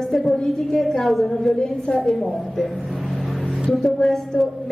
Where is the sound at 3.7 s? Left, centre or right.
Centre.